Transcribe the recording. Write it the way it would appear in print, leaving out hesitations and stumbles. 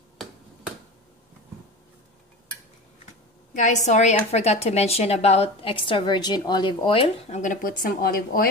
Guys, sorry, I forgot to mention about extra virgin olive oil. I'm gonna put some olive oil.